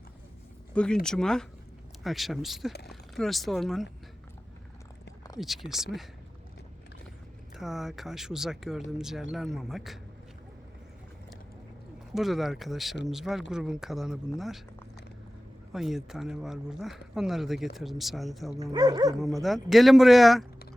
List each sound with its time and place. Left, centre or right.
0.7 s speech: centre
2.7 s speech: left
3.2 s speech: centre
5.4 s speech: centre
7.5 s speech: centre
12.1 s speech: centre
15.7 s speech: centre
18.6 s speech: centre
19.7 s speech: centre